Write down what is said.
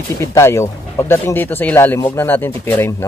Tipid tayo. Pagdating dito sa ilalim, huwag na natin tipirin, no?